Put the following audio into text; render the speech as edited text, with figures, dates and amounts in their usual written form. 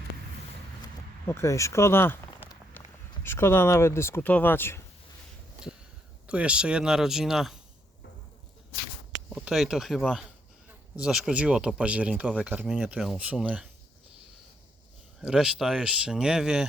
Ok, szkoda. Szkoda nawet dyskutować. Tu jeszcze jedna rodzina. O tej to chyba zaszkodziło to październikowe karmienie, to ją usunę. Reszta jeszcze nie wie.